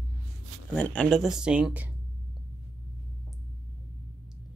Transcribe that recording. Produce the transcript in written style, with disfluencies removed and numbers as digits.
And then under the sink.